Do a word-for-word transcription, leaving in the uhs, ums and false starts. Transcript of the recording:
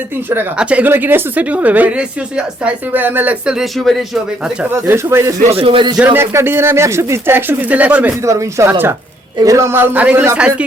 তিনশো টাকা। আচ্ছা, এগুলো কি রেশিও সেটিং হবে ভাই? রেশিও সাইজ হবে M L X L, ratio by ratio হবে। আচ্ছা, ratio by ratio হবে। Ratio by ratio. যেরকম একটা ডিজাইন আমি একশো পিস চাই, একশো পিস দিতে পারবে? দিতে পারবো ইনশাআল্লাহ। আচ্ছা, এগুলো মাল মনে করেন আর এগুলো সাইজ কি?